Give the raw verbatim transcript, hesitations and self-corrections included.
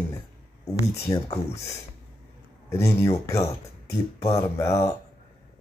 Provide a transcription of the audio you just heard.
Huitième course، réunion quatre، départ مع.